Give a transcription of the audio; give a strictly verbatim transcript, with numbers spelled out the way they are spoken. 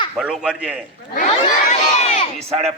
ભલું કરજે. નિશાળે.